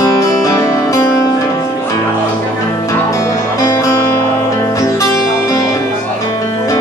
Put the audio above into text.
(no speech)